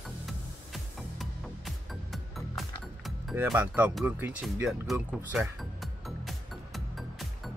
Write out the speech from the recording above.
Đây là bản tổng, gương kính chỉnh điện, gương cụp xòe.